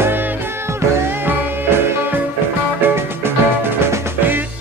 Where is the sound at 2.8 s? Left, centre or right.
Right.